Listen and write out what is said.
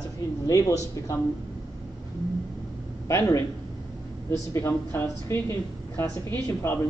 Labels become binary. This become classification problem.